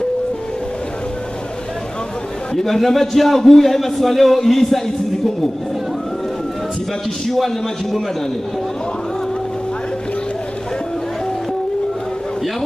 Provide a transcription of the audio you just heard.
Ye barnamaji yangu yahe masiwa leo ihisa itsindzi Kongo. Tsibakishiwa na madjimbo manane. Yapvo